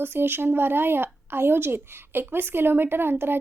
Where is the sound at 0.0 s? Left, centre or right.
Right.